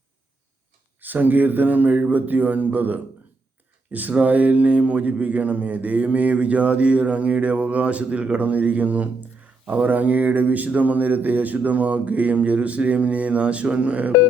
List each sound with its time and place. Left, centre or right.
1.0 s speech: right